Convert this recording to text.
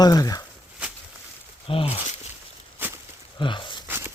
다리야. 아. 아.